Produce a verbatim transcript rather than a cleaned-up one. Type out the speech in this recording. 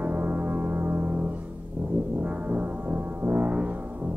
(no speech)